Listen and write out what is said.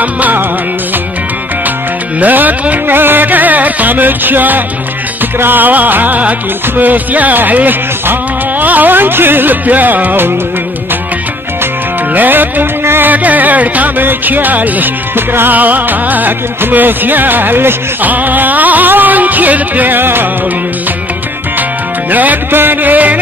ለቁም ነገር ታመቻለሽ፣ ፍቅር አዋቂም ትመስያለሽ፣ አንቺ ልብ ያውልሽ። ለቁም ነገር ታመቻለሽ፣ ፍቅር አዋቂም ትመስያለሽ፣ አንቺ ልብ ያውልሽ። ነግበኔ።